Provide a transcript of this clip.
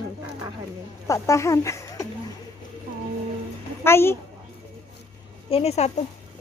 Tak tahan ya. Tak tahan. Ayi. Ini satu.